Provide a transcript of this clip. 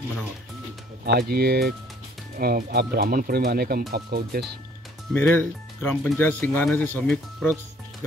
मनावर। आज ये आप ब्राह्मणपुरी में आने का आपका उद्देश्य? मेरे ग्राम पंचायत सिंगाना से समीप।